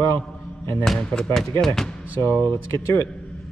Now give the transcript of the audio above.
Well, and then put it back together. So let's get to it.